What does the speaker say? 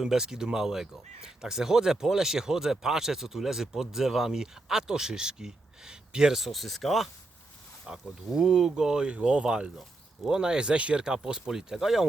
Beskidu Małego. Tak se chodzę po lesie, chodzę, patrzę, co tu leży pod drzewami, a to szyszki. Pierso syska, tako długo i owalno. Ona jest ze świerka pospolitego. Ją